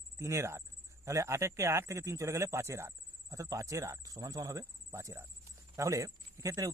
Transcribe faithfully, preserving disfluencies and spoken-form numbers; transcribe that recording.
তিনের আট। তাহলে আট এককে আট থেকে তিন চলে গেলে পাঁচের আট, অর্থাৎ পাঁচের আট সমান সমান হবে পাঁচের আট। তাহলে এক্ষেত্রে।